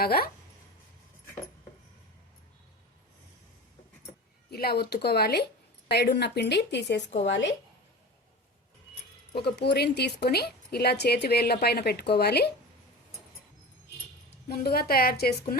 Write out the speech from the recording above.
ఇలా ఒత్తుకోవాలి. సైడ్ ఉన్న పిండి తీసేసుకోవాలి. ఒక పూరిని తీసుకొని ఇలా చేతి వేళ్ళ పైన పెట్టుకోవాలి. ముందుగా తయారు చేసుకున్న.